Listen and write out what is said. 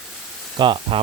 ก็พา